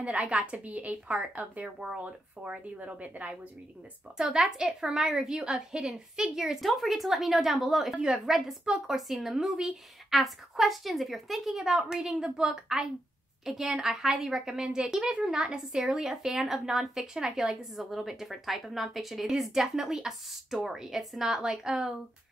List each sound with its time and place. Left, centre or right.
0.0 s a woman's voice: right
4.2 s a woman's voice: centre
6.6 s a woman's voice: centre
17.7 s a woman's voice: centre